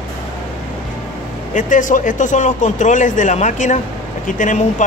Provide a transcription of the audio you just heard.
Estos son los controles de la máquina. Aquí tenemos un par.